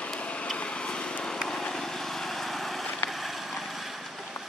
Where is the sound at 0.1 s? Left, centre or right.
Left.